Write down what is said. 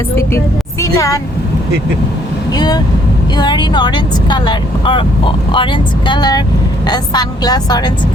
City. Sinan, you are in orange color or orange color sunglass, orange.